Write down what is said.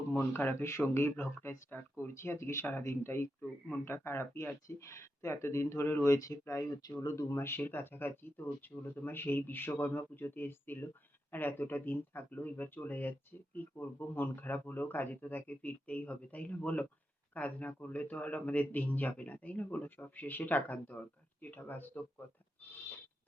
মন খারাপের সঙ্গেই ব্লগটা স্টার্ট করছি। আজকে সারাদিনটাই একটু মনটা খারাপই আছে। তো এতদিন ধরে রয়েছে, প্রায় হচ্ছে হলো 2 মাসের কাছাকাছি। তো হচ্ছে হলো তোমার সেই বিশ্বকর্মা পুজোতে এসেছিলো, আর এতটা দিন থাকলো, এবার চলে যাচ্ছে। কী করবো, মন খারাপ হলেও কাজে তো তাকে ফিরতেই হবে, তাই না বলো? কাজ না করলে তো আর আমাদের দিন যাবে না, তাই না বলো? সব শেষে টাকার দরকার, যেটা বাস্তব কথা।